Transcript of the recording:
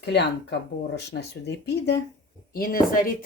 Склянка борошна сюди піде. І не.